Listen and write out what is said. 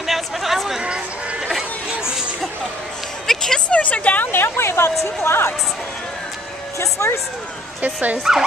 That was my husband. The Kisslers are down that way about 2 blocks. Kisslers? Kisslers.